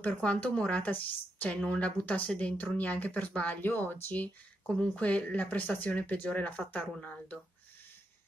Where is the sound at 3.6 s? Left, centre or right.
Left.